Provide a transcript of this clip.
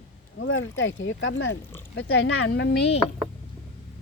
ว่าไปใส่ขีกับมัน ไปใส่นานมันมี